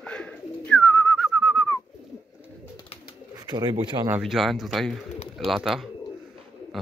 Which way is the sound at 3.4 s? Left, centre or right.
Centre.